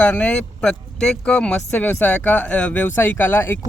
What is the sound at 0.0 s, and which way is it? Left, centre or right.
Speech, centre.